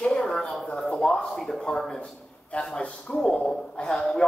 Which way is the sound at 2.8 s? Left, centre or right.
Left.